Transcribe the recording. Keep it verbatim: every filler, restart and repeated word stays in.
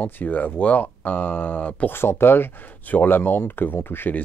Il va avoir un pourcentage sur l'amende que vont toucher les